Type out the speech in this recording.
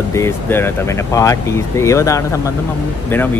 බර්ත්ඩේස්ද නැත්නම් වෙන පාටිස්ද ඒව දාන සම්බන්ධව මම වෙනම.